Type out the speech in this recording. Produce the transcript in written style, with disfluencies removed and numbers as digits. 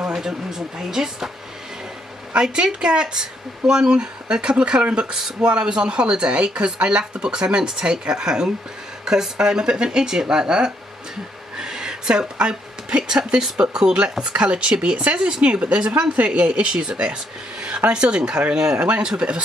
I don't lose all the pages. I did get a couple of colouring books while I was on holiday, because I left the books I meant to take at home, because I'm a bit of an idiot like that. So I picked up this book called Let's Colour Chibi. It says it's new, but there's about 38 issues of this, and I still didn't colour in it. I went into a bit of a